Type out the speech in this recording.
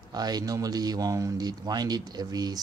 I normally wind it every